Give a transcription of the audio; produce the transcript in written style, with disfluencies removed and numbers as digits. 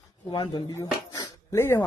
વાંધો નહીં, બીજું લઈ લેવું.